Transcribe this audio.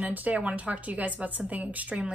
And today I want to talk to you guys about something extremely